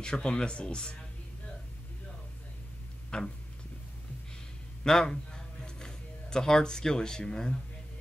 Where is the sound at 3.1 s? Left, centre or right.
Centre.